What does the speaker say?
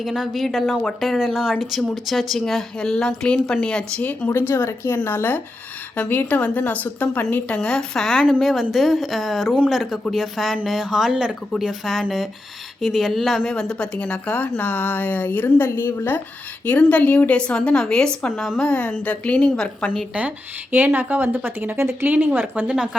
பார்த்தீங்கன்னா வீடெல்லாம் ஒட்டையெல்லாம் அடித்து முடிச்சாச்சுங்க. எல்லாம் க்ளீன் பண்ணியாச்சு. முடிஞ்ச வரைக்கும் என்னால் வீட்டை வந்து நான் சுத்தம் பண்ணிட்டேங்க. ஃபேனுமே வந்து ரூமில் இருக்கக்கூடிய ஃபேனு, ஹாலில் இருக்கக்கூடிய ஃபேனு, இது எல்லாமே வந்து பார்த்திங்கனாக்கா நான் இருந்த லீவ் டேஸை வந்து நான் வேஸ்ட் பண்ணாமல் இந்த க்ளீனிங் ஒர்க் பண்ணிட்டேன். ஏன்னாக்கா வந்து பார்த்திங்கனாக்கா இந்த க்ளீனிங் ஒர்க் வந்து நான்.